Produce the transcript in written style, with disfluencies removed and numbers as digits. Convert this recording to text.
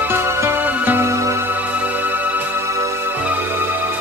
(no speech)